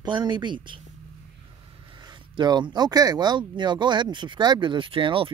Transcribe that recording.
Plant any beets. So, okay, well, you know, go ahead and subscribe to this channel if